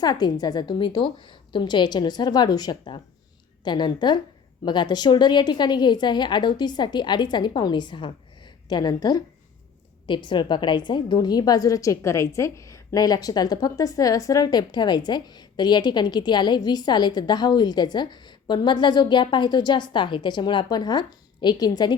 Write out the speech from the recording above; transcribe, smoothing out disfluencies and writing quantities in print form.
7 इंचाचा, तुम्ही तो तुमच्या याच्यानुसार वाढवू शकता. त्यानंतर बघा, आता शोल्डर या ठिकाणी घ्यायचं आहे 38साठी 2.5 आणि 5.75. त्यानंतर टेप सरळ पकडायचं आहे, दोन्ही बाजूला चेक करायचं आहे. नाही लक्षात आलं तर फक्त सरळ टेप ठेवायचं आहे. तर या ठिकाणी किती आलं आहे? 20 आलं आहे, तर 10 होईल त्याचं, पण मधला जो गॅप आहे तो जास्त आहे, त्याच्यामुळे आपण हा 1 इंचानी.